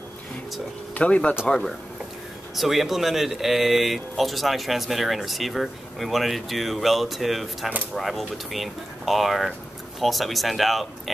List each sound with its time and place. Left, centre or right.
0.9 s speech: centre
2.5 s speech: centre